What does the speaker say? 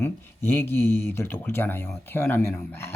애기들도 그러잖아요. 태어나면은 막.